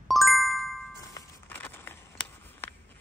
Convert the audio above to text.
(no speech)